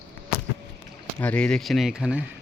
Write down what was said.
আর এই দেখছেন এখানে।